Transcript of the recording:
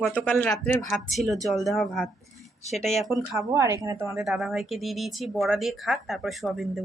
গতকাল রাত্রে ভাত ছিল, জল দেওয়া ভাত, সেটাই এখন খাবো। আর এখানে তোমাদের দাদাভাইকে দিয়ে দিয়েছি, বড়া দিয়ে খাক, তারপর সোয়াবিন দেবো।